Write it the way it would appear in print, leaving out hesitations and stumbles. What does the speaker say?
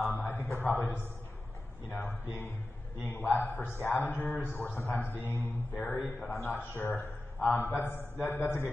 I think they're probably just, you know, being left for scavengers or sometimes being buried, but I'm not sure. That's a good